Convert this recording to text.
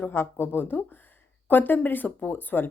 ಹಾಕ್ಕೋಬೋದು. ಕೊತ್ತಂಬರಿ ಸೊಪ್ಪು ಸ್ವಲ್ಪ.